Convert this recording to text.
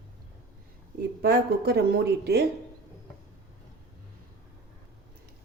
இப்போ குக்கரை மூடிட்டு.